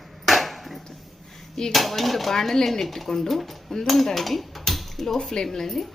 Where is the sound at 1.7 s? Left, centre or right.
Centre.